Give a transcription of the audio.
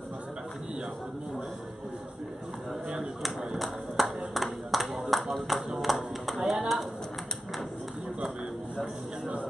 C'est pas fini, il y a un peu de monde, mais rien du tout, quoi. Il y a deux, trois locations. Ayana. Continue, quoi, mais bon.